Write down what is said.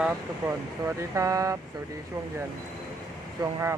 ครับทุกคน สวัสดีครับ สวัสดีช่วงเย็น ช่วง5